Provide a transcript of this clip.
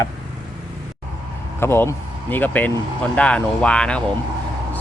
ครับผมนี่ก็เป็น Honda Nova นะครับผม